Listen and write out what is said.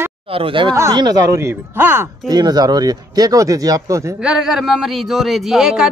हो जाए, 3000 हो रही है। हाँ। 3000 हो रही है। क्या कहो थे जी, आप कहो थे? घर घर में मरीज हो रहे जी, एक।